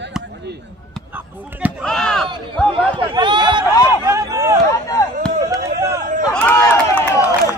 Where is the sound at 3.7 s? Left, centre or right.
Centre.